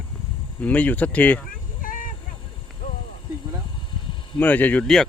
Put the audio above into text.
ไม่หยุดสักที เมื่อไหร่จะหยุดเรียก